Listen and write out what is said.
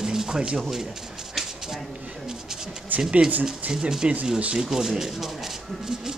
很快就会了。前辈子、前前辈子有学过的人。